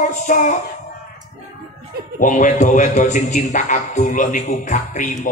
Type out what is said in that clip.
Wong wedok-wedok sing cinta Abdullah niku gak trimo.